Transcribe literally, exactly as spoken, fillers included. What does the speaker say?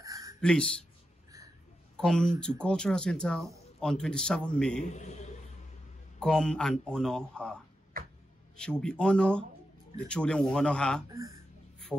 Please come to Cultural Center on twenty-seventh May. Come and honor her. She will be honored. The children will honor her.